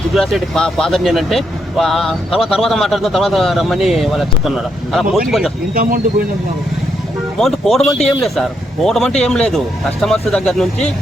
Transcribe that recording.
Gujarat Reddy father నేనంటే తర్వాత తర్వాత మాట్లాడుతున్న తర్వాత రమ్మని వాళ్ళు చెప్తున్నాడు. అలా మోసి పని చేస్తున్నారు. ఎంత అమౌంట్ పోయిందంటున్నారు? అమౌంట్ పోవడం అంటే ఏం లేదు సార్, పోవడం అంటే ఏం లేదు. కస్టమర్స్ దగ్గర నుంచి.